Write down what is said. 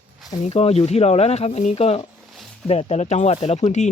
อันนี้ก็อยู่ที่เราแล้วนะครับ อันนี้ก็ แดดแต่ละจังหวัดแต่ละพื้นที่